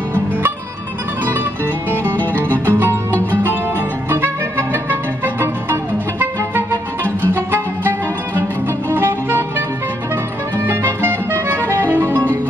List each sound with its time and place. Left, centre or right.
2.6 s music: right
8.9 s music: right
10.7 s music: right